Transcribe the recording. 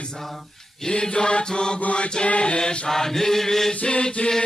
Ibyo tugukesha ntibishyikirika.